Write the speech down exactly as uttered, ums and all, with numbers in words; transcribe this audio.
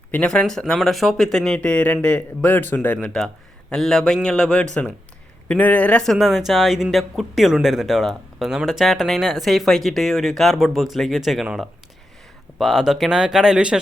പിന്നെ ഫ്രണ്ട്സ്, നമ്മുടെ ഷോപ്പിൽ തന്നെയായിട്ട് രണ്ട് ബേഡ്സ് ഉണ്ടായിരുന്നു കേട്ടോ. നല്ല ഭംഗിയുള്ള ബേഡ്സാണ്. പിന്നെ ഒരു രസം എന്താണെന്ന് വെച്ചാൽ ഇതിന്റെ കുട്ടികളുണ്ടായിരുന്നു കേട്ടോ അവിടെ. അപ്പോൾ നമ്മുടെ ചേട്ടൻ അതിനെ സേഫ് ആക്കിയിട്ട് ഒരു കാർഡ്ബോർഡ് ബോക്സിലേക്ക് വെച്ചേക്കണം അവിടെ. അപ്പോൾ അതൊക്കെയാണ് കടയിൽ വിശേഷം.